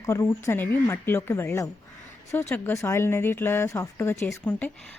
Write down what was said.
Roots అనేవి మట్టిలోకి వెళ్ళవు. So చక్కగా సాయిల్ అనేది ఇట్లా సాఫ్ట్గా చేసుకుంటే.